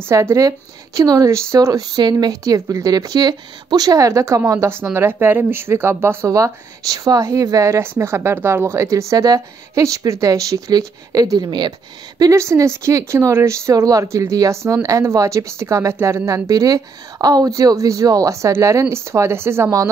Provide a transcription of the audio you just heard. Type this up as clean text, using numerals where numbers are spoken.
Sədri kinorejissor Hüseyn Mehdiyev bildirib ki, bu şəhərdə komandasının rəhbəri Müşfiq Abbasova şifahi və rəsmi xəbərdarlıq edilsə də heç bir dəyişiklik edilməyib. Bilirsiniz ki, kinorejissorlar gildiyasının ən vacib istiqamətlərindən biri audio-vizual əsərlərin istifadəsi zamanı.